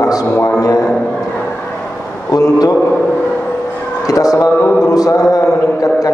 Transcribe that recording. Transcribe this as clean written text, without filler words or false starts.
Semuanya untuk kita selalu berusaha meningkatkan.